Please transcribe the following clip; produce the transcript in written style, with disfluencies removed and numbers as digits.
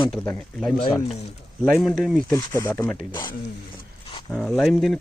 అంటారు దాన్ని, lime salt. Lime అంటే మీకు తెలిసిపోద్ది ఆటోమేటిక్గా. లైమ్ దీన్ని.